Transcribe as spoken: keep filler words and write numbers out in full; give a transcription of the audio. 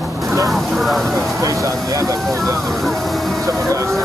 Cleared out uh, space out. They have that call down there. Several guys.